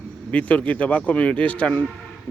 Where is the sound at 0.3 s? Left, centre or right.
Centre.